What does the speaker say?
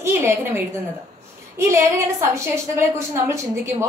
ഈ ലേഖനം എഴുതുന്നത്. ഈ ലേഖകന്റെ സവിശേഷതകളെ കുറിച്ച് നമ്മൾ ചിന്തിക്കുമ്പോൾ